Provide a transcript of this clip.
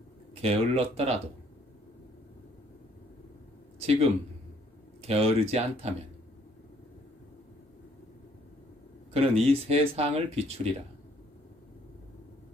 게을렀더라도 지금 게으르지 않다면 그는 이 세상을 비추리라.